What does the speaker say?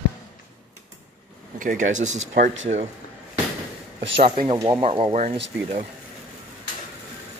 Okay guys, this is part 2 of shopping at Walmart while wearing a Speedo.